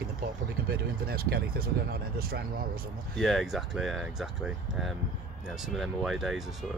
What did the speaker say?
In the pot, probably compared to Inverness, Kelly Thistle going out into Stranraer or somewhere. Yeah, exactly. Yeah, exactly. Yeah, some of them away days are sort